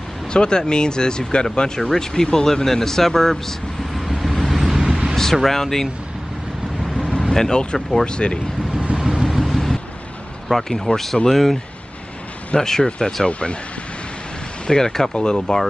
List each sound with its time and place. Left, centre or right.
0.3 s speech: left; by 4.6 s centre
4.6 s vehicle: centre
5.1 s speech: centre
6.8 s vehicle: centre
7.2 s speech: centre
8.9 s vehicle: centre
9.4 s vehicle: centre
10.5 s speech: centre
12.5 s speech: centre
13.3 s speech: left
14.7 s speech: centre